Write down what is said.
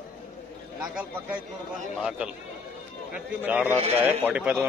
ನಾಲ್ಕಲ್ ಪಕ್ಕ ಐತ್ ನೋಡಪ್ಪ. ನಾಲ್ಕಲ್, चार दांत का है, 45,000.